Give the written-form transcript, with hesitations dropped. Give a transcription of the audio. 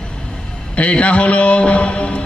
এইটা হলো।